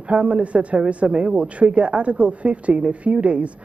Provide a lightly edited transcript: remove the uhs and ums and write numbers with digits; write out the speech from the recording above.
Prime Minister Theresa May will trigger Article 50 in a few days.